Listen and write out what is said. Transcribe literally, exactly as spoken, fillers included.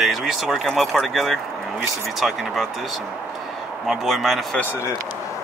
Days. We used to work at Mopar together, and we used to be talking about this, and my boy manifested it.